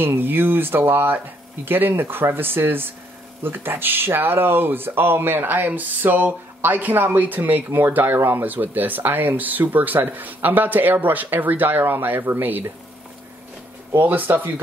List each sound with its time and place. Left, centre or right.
0.0 s speech: right
13.9 s speech: right